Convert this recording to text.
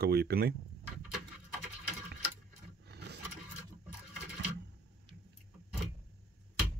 Боковые пины.